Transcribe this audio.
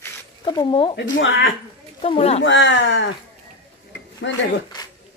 Có bố mố. Có mố là.